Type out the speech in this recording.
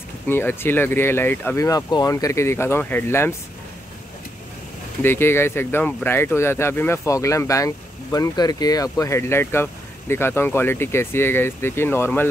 कितनी अच्छी लग रही है लाइट। अभी मैं आपको ऑन करके दिखाता हूँ हेडलैम्प्स। देखिए गाइस एकदम ब्राइट हो जाता है। अभी मैं fog lamp bank बंद करके आपको हेडलाइट का दिखाता हूँ क्वालिटी कैसी है गाइस। देखिए नॉर्मल।